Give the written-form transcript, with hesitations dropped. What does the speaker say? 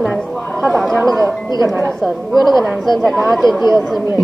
他打枪那个一个男生，因为那个男生才跟他见第二次面。